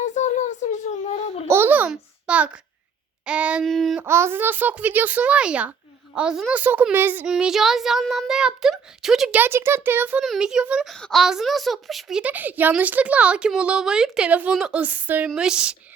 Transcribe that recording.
Yazarlarsa biz onlara burada. Oğlum bak. Ağzına sok videosu var ya. Ağzına sok mecazi anlamda yaptım. Çocuk gerçekten telefonun mikrofonu ağzına sokmuş, bir de yanlışlıkla hakim olamayıp telefonu ısırmış.